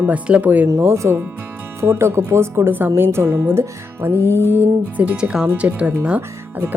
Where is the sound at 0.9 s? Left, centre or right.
Right.